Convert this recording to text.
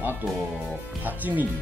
あと8ミリ。